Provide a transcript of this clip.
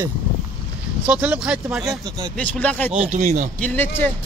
Sotilib qaytdimi aka? Qaytdi, qaytdi. Nechi puldan qaytdi? 6000dan. Yil nechi?